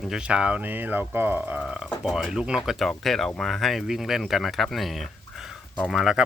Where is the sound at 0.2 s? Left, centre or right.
Centre.